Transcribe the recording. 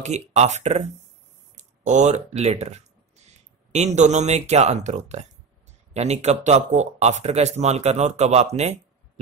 कि आफ्टर और लेटर, इन दोनों में क्या अंतर होता है, यानी कब तो आपको आफ्टर का इस्तेमाल करना और कब आपने।